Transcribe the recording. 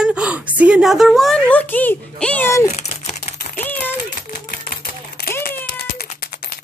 See another one? Looky. And.